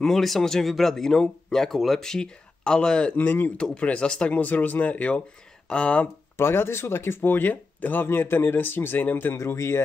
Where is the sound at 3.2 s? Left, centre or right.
Left.